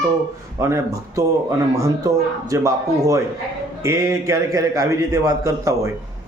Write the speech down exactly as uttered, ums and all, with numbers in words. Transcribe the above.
અને ભક્તો અને મહંતો જે બાપુ હોય એ ક્યારેક ક્યારેક આવી રીતે વાત કરતા હોય.